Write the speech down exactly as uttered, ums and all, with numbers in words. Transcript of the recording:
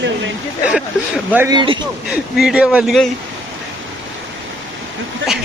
भाई video video बन गई।